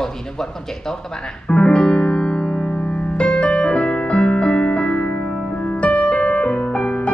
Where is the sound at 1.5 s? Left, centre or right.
Left.